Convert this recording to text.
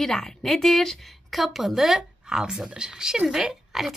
Birer nedir? Kapalı havzadır. Şimdi harita.